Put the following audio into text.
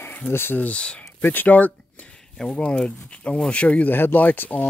This is pitch dark, and I'm going to show you the headlights on.